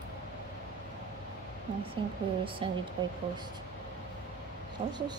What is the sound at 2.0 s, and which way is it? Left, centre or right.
A woman's voice, centre.